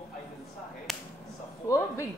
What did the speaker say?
Oh, big.